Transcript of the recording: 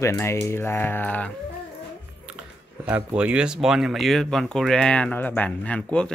Quyển này là của US Bond, nhưng mà US Bond Korea, nó là bản Hàn Quốc.